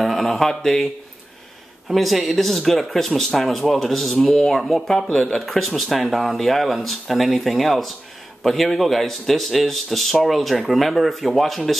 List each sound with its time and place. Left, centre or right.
0.0 s speech: centre
1.9 s speech: centre
5.4 s speech: centre